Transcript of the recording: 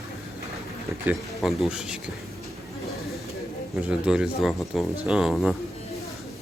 Такі подушечки. Вже до Різдва готуємося. А, вона.